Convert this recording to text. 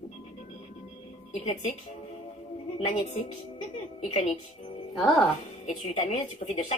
Hypnotique, magnétique, iconique. Ah. Et tu t'amuses, tu profites de chaque